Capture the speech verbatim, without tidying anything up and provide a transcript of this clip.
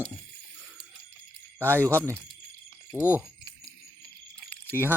ตายอยู่ครับนี่ โอ้ ตีห้า